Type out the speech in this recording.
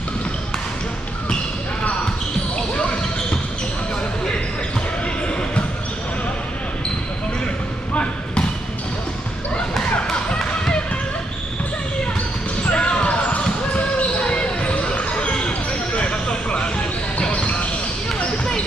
对，他造出来了。